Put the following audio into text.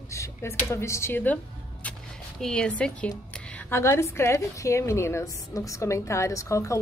Esse que eu tô vestida. E esse aqui. Agora escreve aqui, meninas, nos comentários qual que é o